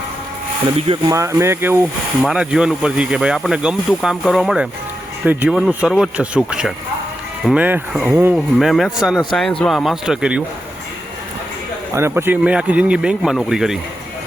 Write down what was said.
અને બીજું એક મેં એક એવું મારા જીવન ઉપરથી કે ભાઈ, આપણને ગમતું કામ કરવા મળે તો એ જીવનનું સર્વોચ્ચ સુખ છે. મેં મેથ્સ અને સાયન્સમાં માસ્ટર કર્યું અને પછી મેં આખી જિંદગી બેંકમાં નોકરી કરી.